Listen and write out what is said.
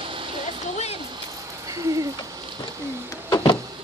Okay, let's go in.